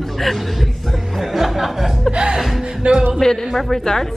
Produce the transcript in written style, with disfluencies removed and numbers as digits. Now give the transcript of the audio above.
Ben je dankbaar voor je taart?